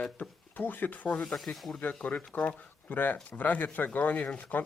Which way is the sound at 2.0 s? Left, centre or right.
Left.